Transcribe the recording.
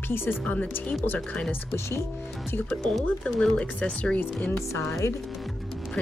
Pieces on the tables are kind of squishy. So you can put all of the little accessories inside.